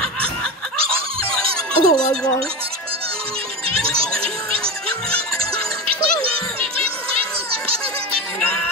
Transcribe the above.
Oh my god.